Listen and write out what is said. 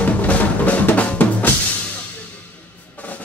(no speech)